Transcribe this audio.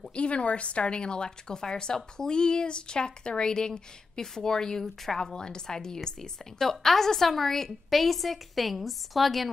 Even worse, starting an electrical fire. So please check the rating before you travel and decide to use these things. So as a summary, basic things: plug in.